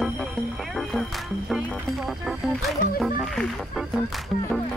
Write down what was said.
The area around the Bay of Gibraltar has been.